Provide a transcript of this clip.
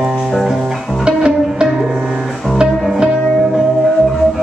(no speech)